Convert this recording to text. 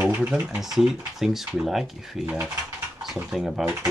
Over them and see things we like. If we have something about